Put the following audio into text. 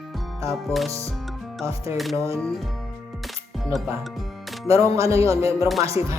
Tapos, after nun, ano pa? Merong ano yun, merong massive.